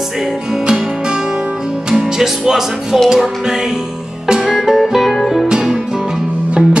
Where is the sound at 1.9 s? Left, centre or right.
Centre.